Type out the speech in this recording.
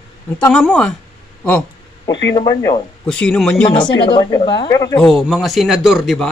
Ang tanga mo ah. Oh. Kung sino man yon. Kung sino man yun. Mga senador po ba? Pero Oh, mga senador, di ba?